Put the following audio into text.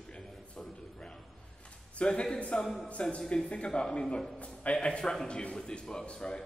And then it floated to the ground. So I think in some sense you can think about, I mean, look, I threatened you with these books, right?